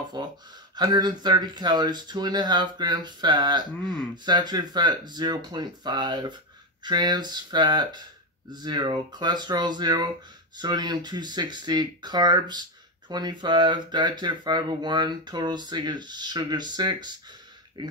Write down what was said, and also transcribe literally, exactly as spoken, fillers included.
Waffle, one hundred thirty calories, two and a half grams fat, Mm. saturated fat zero point five, trans fat zero, cholesterol zero, sodium two sixty, carbs twenty-five, dietary fiber one, total sugar six.